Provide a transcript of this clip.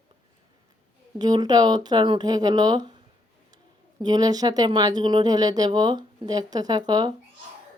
ঝোলটা উতরান উঠে গেল। ঝোলের সাথে মাছগুলো ঢেলে দেব, দেখতে থাকো।